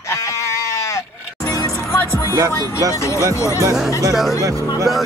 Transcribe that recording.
Blessings, blessings, blessings, blessings, blessings, blessings, blessings.